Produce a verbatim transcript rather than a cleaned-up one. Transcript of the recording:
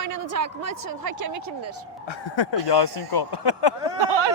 Oynanacak maçın hakemi kimdir? Yasin Kol.